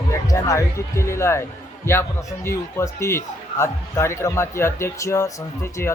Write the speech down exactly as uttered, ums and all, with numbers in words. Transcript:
व्याख्यान आयोजित केलेलं आहे. या प्रसंगी उपस्थित आज कार्यक्रमाचे अध्यक्ष, संस्थेचे.